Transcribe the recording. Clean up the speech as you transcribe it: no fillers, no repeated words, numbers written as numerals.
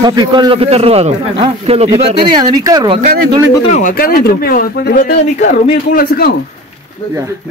Papi, ¿cuál es lo que te ha robado? ¿Ah? ¿Qué es lo que Mi batería de mi carro, acá adentro la encontramos, acá adentro. Mi batería de mi carro, mira cómo la han sacado. Ya.